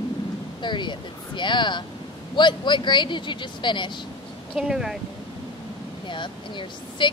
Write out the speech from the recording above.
30th. It's, yeah. What grade did you just finish? Kindergarten. Yeah, and you're 6.